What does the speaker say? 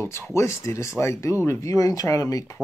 Twisted. It's like, dude, if you ain't trying to make